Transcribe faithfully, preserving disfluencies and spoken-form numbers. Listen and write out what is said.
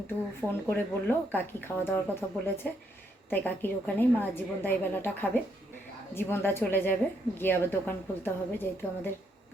Phone করে বললো কাকি খাওয়া দাওয়ার কথা বলেছে, তাই কাকির ওখানেই মা জীবনদা এই বেলাটা খাবে। জীবনদা চলে যাবে, গিয়ে আবার দোকান খুলতে হবে, যেহেতু আমাদের।